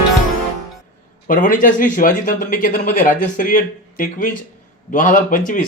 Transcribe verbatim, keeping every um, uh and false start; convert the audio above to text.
परभणीच्या श्री शिवाजी तंत्रनिकेतनमध्ये राज्यस्तरीय टेकविंच दोन हजार पंचवीस.